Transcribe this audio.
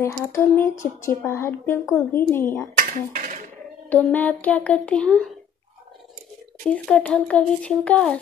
हाथों में चिपचिपाहट बिल्कुल भी नहीं आती है। तो मैं अब क्या करती हूँ, इस कटहल का भी छिलका।